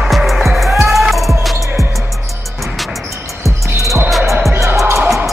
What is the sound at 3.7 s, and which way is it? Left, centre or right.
Music, right.